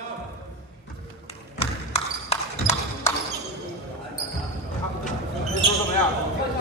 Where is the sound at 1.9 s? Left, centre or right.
Centre.